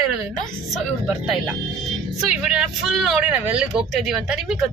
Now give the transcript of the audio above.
ಇರೋದ್ರಿಂದ ಸೊ ಇವ್ರು ಬರ್ತಾ ಇಲ್ಲ. ಸೊ ಈ ವಿಡಿಯೋನ ಫುಲ್ ನೋಡಿ, ನಾವೆಲ್ಲಿಗೆ ಹೋಗ್ತಾ ಇದೀವಿ ಅಂತ ನಿಮಗೆ.